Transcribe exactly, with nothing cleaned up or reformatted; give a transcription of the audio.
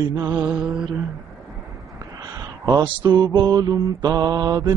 Haz tu voluntad en